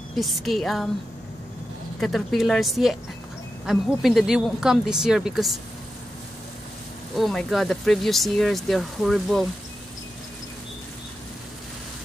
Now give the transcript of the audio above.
Pesky caterpillars yet. I'm hoping that they won't come this year because, oh my god, the previous years, they're horrible.